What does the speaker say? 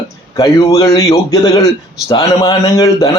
കഴിവുകൾ, യോഗ്യതകൾ, സ്ഥാനമാനങ്ങൾ, ധന.